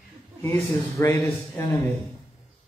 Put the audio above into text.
He's his greatest enemy.